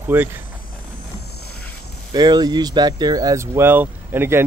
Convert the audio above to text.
Quick. Barely used back there as well. And again,